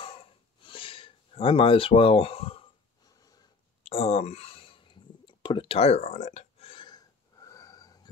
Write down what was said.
I might as well put a tire on it.